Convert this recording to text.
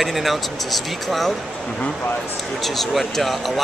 Announcements is vCloud, which is what a lot